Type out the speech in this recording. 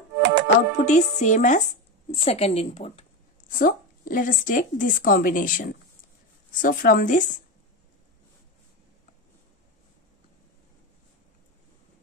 Output is same as second input. So let us take this combination. So from this